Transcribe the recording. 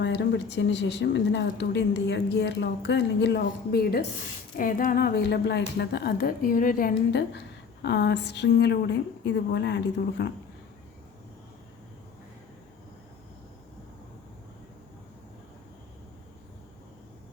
വയറും പിടിച്ചതിന് ശേഷം ഇതിനകത്തൂടി എന്ത് ചെയ്യുക, ഗിയർ ലോക്ക് അല്ലെങ്കിൽ ലോക്ക് ബീഡ് ഏതാണോ അവൈലബിൾ ആയിട്ടുള്ളത് അത് ഈ ഒരു രണ്ട് സ്ട്രിങ്ങിലൂടെയും ഇതുപോലെ ആഡ് ചെയ്ത് കൊടുക്കണം.